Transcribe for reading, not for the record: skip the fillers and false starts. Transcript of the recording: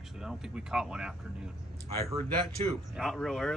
Actually, I don't think we caught one afternoon. I heard that too. Not real early.